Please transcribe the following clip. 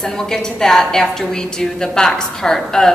And we'll get to that after we do the box part of